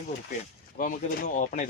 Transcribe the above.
റുപ്യാണ്. അപ്പോൾ നമുക്കിതൊന്ന് ഓപ്പൺ ചെയ്ത്.